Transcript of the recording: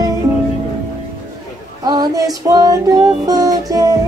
On this wonderful day.